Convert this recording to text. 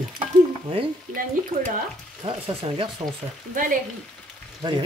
Oui. La Nicolas. Ah, ça c'est un garçon, ça. Valérie. Valérie.